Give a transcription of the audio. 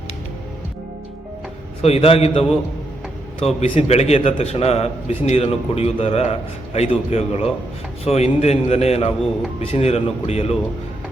So ಇದಾಗಿದ್ದವು. So ಬೆಳಗ್ಗೆ ಎದ್ದ ತಕ್ಷಣ ಬಿಸಿ ನೀರನ್ನು ಕುಡಿಯುವುದರ 5 ಉಪಯೋಗಗಳು. ಸೊ ಹಿಂದಿನಿಂದಲೇ ನಾವು ಬಿಸಿ ನೀರನ್ನು ಕುಡಿಯಲು.